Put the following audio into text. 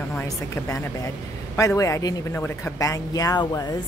Don't know why I said cabana bed. By the way, I didn't even know what a cabana was.